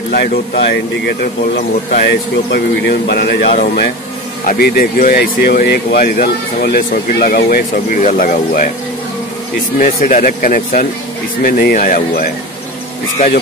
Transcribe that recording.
Light होता है, indicator problem होता है, इसके ऊपर भी वीडियो बनाने जा रहा हूँ मैं। अभी देखियो ऐसे एक बार इधर समझ ले सॉकेट लगा हुआ है, एक सॉकेट इधर लगा हुआ है, इसमें से डायरेक्ट कनेक्शन इसमें नहीं आया हुआ है। इसका जो